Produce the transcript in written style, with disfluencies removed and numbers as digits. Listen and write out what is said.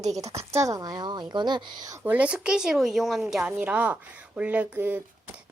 근데 이게 다 가짜잖아요. 이거는 원래 squishy로 이용하는 게 아니라 원래 그